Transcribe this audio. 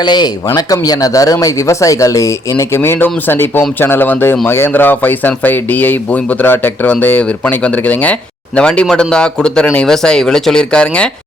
வணக்கம் என தருமை விவசாயிகளே, இன்னைக்கு மீண்டும் சந்திப்போம் சேனலை வந்து மகேந்திரா 575 DI Bhoomiputra tractor வந்து விற்பனைக்கு வந்திருக்குதுங்க. இந்த வண்டி மட்டும்தான் கொடுத்துறேன்னு விவசாயி விலை சொல்லியிருக்காருங்க.